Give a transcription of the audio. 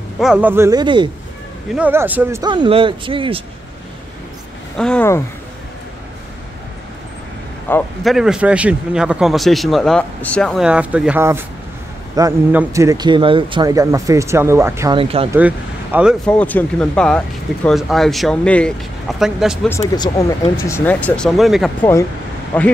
What a lovely lady. You know, that's how it's done. Look, jeez. Oh. Oh, very refreshing when you have a conversation like that. Certainly after you have that numpty that came out trying to get in my face, tell me what I can and can't do. I look forward to him coming back because I shall make, I think this looks like it's the only entrance and exit, so I'm going to make a point. Oh, here.